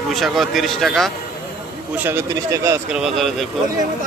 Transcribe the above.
পুঁইশাকও 30 টাকা, পুঁইশাকও 30 টাকা আজকের বাজারে দেখুন।